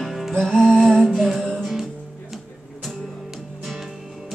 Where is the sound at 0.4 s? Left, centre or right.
Centre.